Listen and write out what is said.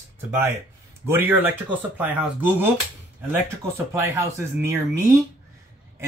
To buy it. Go to your electrical supply house. Google electrical supply houses near me.